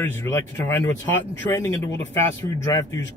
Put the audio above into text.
We like to find what's hot and trending in the world of fast food drive-thrus,